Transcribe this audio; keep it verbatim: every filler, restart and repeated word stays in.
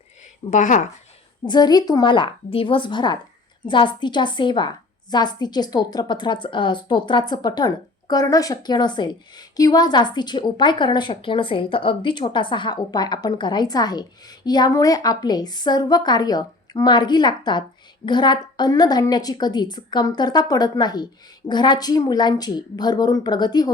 पहा, जरी तुम्हाला दिवसभरात जास्तीच्या सेवा, जास्तीचे स्तोत्रपत्राचं स्तोत्राचं पठण करणं शक्य नसेल किंवा जास्तीचे उपाय करणं शक्य नसेल, तर अगदी छोटासा हा उपाय आपण करायचा आहे. यामुळे आपले सर्व कार्य मार्गी लागतात. घरात अन्नधान्याची कधीच कमतरता पडत नाही. घराची, मुलांची भरभरून प्रगती होते.